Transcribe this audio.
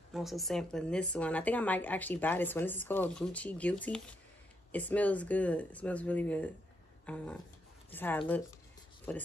I'm also sampling this one. I think I might actually buy this one. This is called Gucci Guilty. It smells good. It smells really good. This is how I look for the